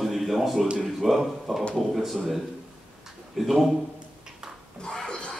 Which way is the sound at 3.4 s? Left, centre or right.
Centre.